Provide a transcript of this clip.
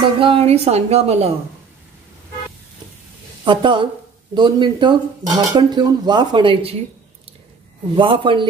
बघा आणि सांगा मला. आता 2 मिनटं झाकण ठेवून वाफ आणायची. वाफ आणली.